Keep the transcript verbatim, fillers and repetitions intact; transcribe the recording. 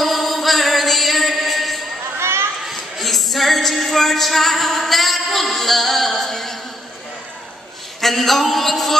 Over the earth. He's searching for a child that will love him and longing for.